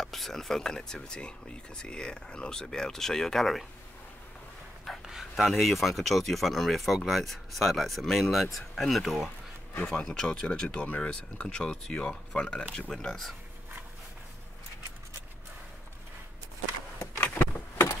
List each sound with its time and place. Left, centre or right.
0.0 s speech: centre
5.0 s speech: centre
9.8 s speech: centre
12.9 s speech: centre
17.2 s a sound: left